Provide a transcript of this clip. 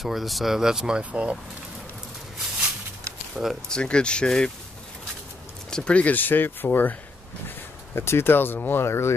Tore this up. That's my fault. But it's in good shape. It's in pretty good shape for a 2001. I really